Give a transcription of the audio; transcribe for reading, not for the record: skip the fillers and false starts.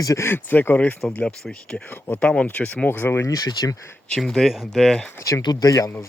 Це корисно для психіки. Отам он щось мох зеленіший, чим тут, де я.